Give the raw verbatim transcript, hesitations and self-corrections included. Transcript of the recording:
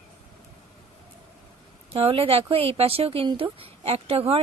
তাহলে দেখো এই পাশেও কিন্তু একটা ঘর।